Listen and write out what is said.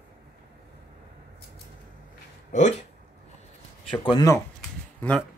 Úgy? És akkor no. Na.